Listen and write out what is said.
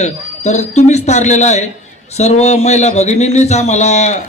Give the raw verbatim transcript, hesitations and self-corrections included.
तर तुम्हीच तारलेलं आहे. सर्व महिला भगिनींनीच आम्हाला.